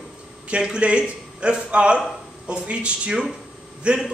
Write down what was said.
Calculate FR of each tube, then.